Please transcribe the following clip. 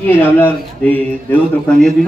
Quiere hablar de otros candidatos.